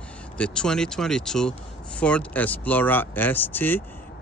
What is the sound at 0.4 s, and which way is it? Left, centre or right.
Speech, centre.